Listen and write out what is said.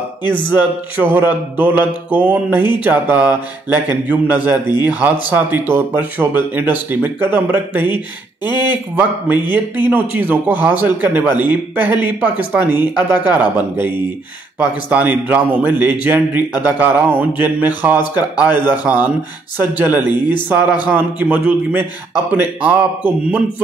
इज्जत, शोहरत, दौलत कौन नहीं चाहता, लेकिन युमना ज़ैदी हादसाती तौर पर शोबिज़ इंडस्ट्री में कदम रखते ही एक वक्त में ये तीनों चीज़ों को हासिल करने वाली पहली पाकिस्तानी अदाकारा बन गई। पाकिस्तानी ड्रामों में लेजेंडरी अदाकाराओं, जिनमें खासकर आयज़ा खान, सज्जल अली, सारा खान की मौजूदगी में अपने आप को मुनफरिद।